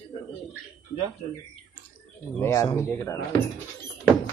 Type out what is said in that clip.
जा। नहीं, आदमी देख रहा है।